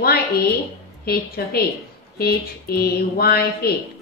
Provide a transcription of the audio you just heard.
Y A H H H A Y H.